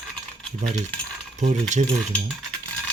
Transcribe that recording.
이발이 벌을 제거해주는.